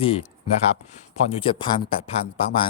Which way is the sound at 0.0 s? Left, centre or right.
Left.